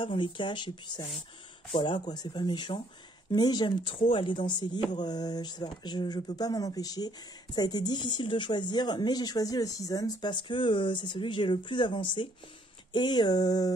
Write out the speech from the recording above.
On les cache et puis ça, voilà quoi, c'est pas méchant. Mais j'aime trop aller dans ces livres, je sais pas, je peux pas m'en empêcher. Ça a été difficile de choisir, mais j'ai choisi le Seasons parce que c'est celui que j'ai le plus avancé. Et